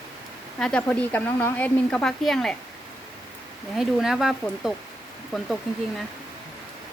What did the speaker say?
น่าจะพอดีกับน้องๆแอดมินเขาพักเที่ยงแหละ เดี๋ยวให้ดูนะว่าฝนตก ฝนตกจริงๆนะ